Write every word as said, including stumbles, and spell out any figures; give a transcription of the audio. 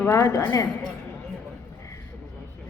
વાદ અને.